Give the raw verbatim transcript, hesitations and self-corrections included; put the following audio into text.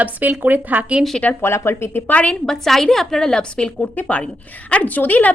Spell করে থাকেন সেটার ফলাফল পেতে পারেন, বা চাইলে আপনারা লাভ স্পেল করতে পারেন। আর যদি লাভ